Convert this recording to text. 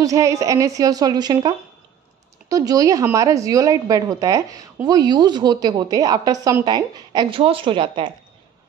है इस NaCl solution का। तो जो ये हमारा जियोलाइट बेड होता है वो यूज़ होते होते after some time exhaust हो जाता है।